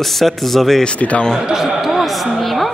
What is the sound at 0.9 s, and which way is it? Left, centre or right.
Speech, left.